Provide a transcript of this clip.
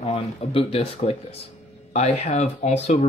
On a boot disk like this. I have also